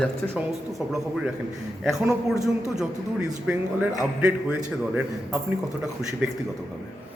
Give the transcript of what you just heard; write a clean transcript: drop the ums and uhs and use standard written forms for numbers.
যাচ্ছে সমস্ত খবরাখবরই রাখেন। এখনো পর্যন্ত যতদূর ইস্টবেঙ্গলের আপডেট হয়েছে দলের, আপনি কতটা খুশি ব্যক্তিগতভাবে?